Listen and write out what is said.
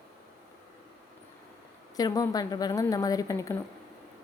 திரும்பவும் பண்ணுற பாருங்கள், இந்த மாதிரி பண்ணிக்கணும்.